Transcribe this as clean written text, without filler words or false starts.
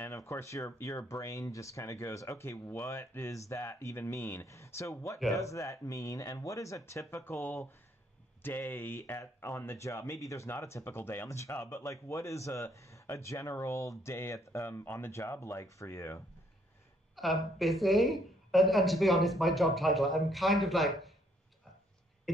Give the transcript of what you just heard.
And of course, your brain just kind of goes, okay, what does that even mean? So what does that mean? And what is a typical day at on the job? Maybe there's not a typical day on the job, but like, what is a general day on the job like for you? Busy. And to be honest, my job title, I'm kind of like,